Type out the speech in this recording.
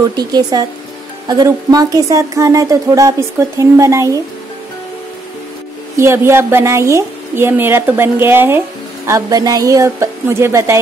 रोटी के साथ। अगर उपमा के साथ खाना है तो थोड़ा आप इसको थिन बनाइए। ये अभी आप बनाइए, ये मेरा तो बन गया है, आप बनाइए और मुझे बताइए।